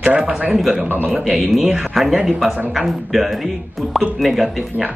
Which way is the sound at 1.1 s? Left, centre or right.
Centre.